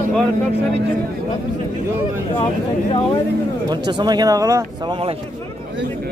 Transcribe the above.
Buncha so'm ekan og'alar? Assalomu alaykum.